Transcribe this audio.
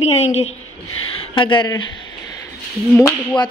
भी आएंगे अगर मूड हुआ।